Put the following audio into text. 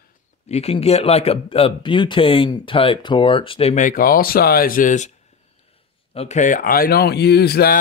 You can get like a butane type torch. They make all sizes. Okay, I don't use that.